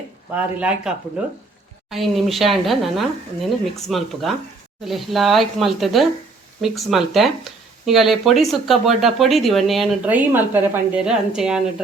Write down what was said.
ಬಾರಿ ಲಾಯ್ಕ್ ಆಪುಂಡು. 5 ನಿಮಿಷ ಅಂಡ ನಾನು ಒಂದೇನು ಮಿಕ್ಸ್ ಮಲ್ಪುಗ. ಲಾಯ್ಕ್ ಮಲ್ತದ ಮಿಕ್ಸ್ ಮಲ್ತೆ. ಈಗಲೇ ಪೊಡಿ ಸುಕ್ಕ ಬೊಡ್ಡ ಪೊಡಿ ದಿವನ್ನೆ. ಯಾನು ಡ್ರೈ ಮಲ್ಪೆರೆ ಪಂಡೇರು, ಅಂಚೆ ಯಾನು.